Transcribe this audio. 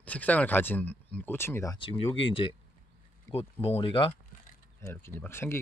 색상을 가진 꽃입니다. 지금 여기 이제 꽃 몽오리가 이렇게 이제 막 생기기.